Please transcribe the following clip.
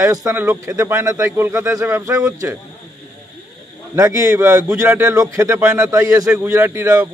রাজস্থানের লোক খেতে পায় না তাই কলকাতায় এসে ব্যবসা করছে, নাকি গুজরাটের লোক খেতে পায় না তাই এসে গুজরাটিরা